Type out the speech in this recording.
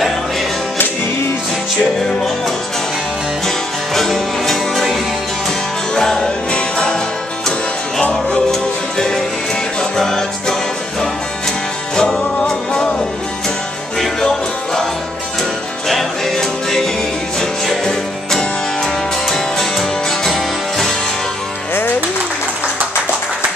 Down in the easy chair one more time. Ooh, ride me high. Tomorrow's the day my bride's gonna come. Oh, oh, we're gonna fly down in the easy chair.